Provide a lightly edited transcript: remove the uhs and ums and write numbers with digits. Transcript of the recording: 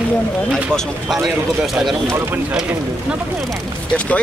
हामी बसौँ, पानीहरूको व्यवस्था गरौँ। यस्तो।